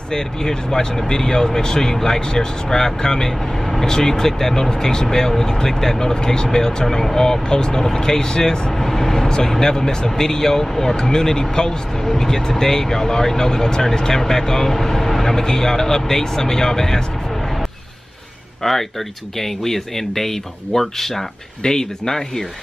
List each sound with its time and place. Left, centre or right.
0.1 s speech: left
6.1 s speech: left
7.4 s speech: left
8.7 s speech: centre
12.0 s speech: centre
18.6 s speech: centre
21.6 s speech: centre